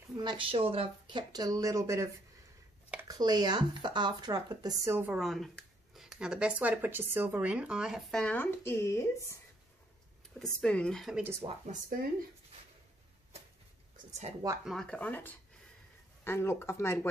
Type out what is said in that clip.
Make sure that I've kept a little bit of clear for after I put the silver on. Now the best way to put your silver in, I have found, is with a spoon. Let me just wipe my spoon because it's had white mica on it. And look, I've made